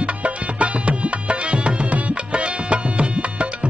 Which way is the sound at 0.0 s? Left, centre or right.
Right.